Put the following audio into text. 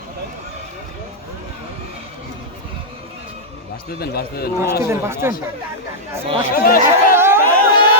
বাঁচতে দেন, বাঁচতে দেন। বাঁচতে দেন, বাঁচতে দেন।